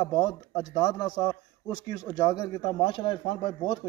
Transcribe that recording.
آباؤ اجداد نا سا، اس کی اجاگر کیتا۔ ماشاءاللہ عرفان بھائی، بہت۔